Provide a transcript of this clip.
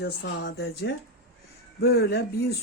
Sadece böyle bir.